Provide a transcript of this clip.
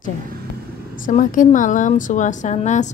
Semakin malam suasana.